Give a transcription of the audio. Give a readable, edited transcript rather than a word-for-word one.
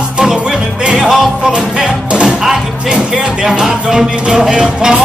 Full of women, they all full of pep. I can take care of them, I don't need no help.